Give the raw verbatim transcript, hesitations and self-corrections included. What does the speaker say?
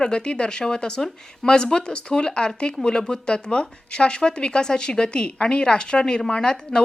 प्रगती दर्शवत असून मजबूत स्थूल आर्थिक मूलभूत तत्व, शाश्वत विकासाची गती आणि राष्ट्रनिर्माणात नव.